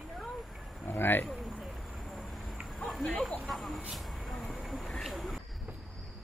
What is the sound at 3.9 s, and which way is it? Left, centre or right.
Vehicle, centre.